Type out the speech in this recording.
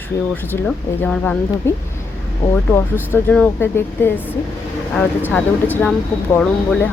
শুয়ে বসেছিল। এই যে আমার বান্ধবী, ও একটু অসুস্থর জন্য ওকে দেখতে এসেছি। আর ওদের ছাদে উঠেছিলাম, খুব গরম বলে।